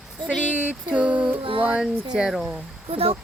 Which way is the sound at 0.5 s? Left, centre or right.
Right.